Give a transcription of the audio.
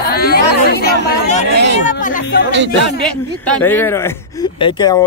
Y también. Ey, pero es que a vos.